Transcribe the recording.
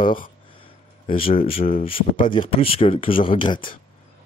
Et je peux pas dire plus que je regrette.